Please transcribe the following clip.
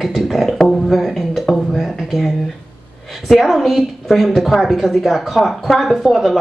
Could do that over and over again. See, I don't need for him to cry because he got caught. Cry before the law.